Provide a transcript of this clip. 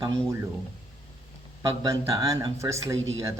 Pangulo. Pagbantaan ang First Lady at